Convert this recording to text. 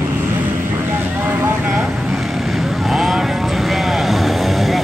Maulana, ada juga.